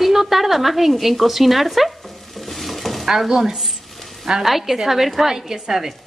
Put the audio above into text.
¿Y no tarda más en cocinarse? Algunas. Hay que saber cuál. Hay que saber.